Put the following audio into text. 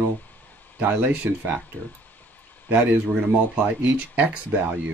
Dilation factor. That is, we're going to multiply each x value.